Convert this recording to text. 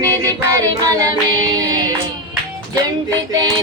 పరిమళమే, జుంటి.